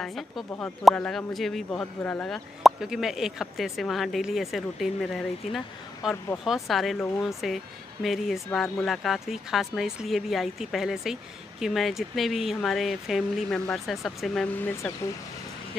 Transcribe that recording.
सबको बहुत बुरा लगा, मुझे भी बहुत बुरा लगा, क्योंकि मैं एक हफ्ते से वहाँ डेली ऐसे रूटीन में रह रही थी ना, और बहुत सारे लोगों से मेरी इस बार मुलाकात हुई। ख़ास मैं इसलिए भी आई थी पहले से ही कि मैं जितने भी हमारे फैमिली मेम्बर्स हैं सबसे मैं मिल सकूँ।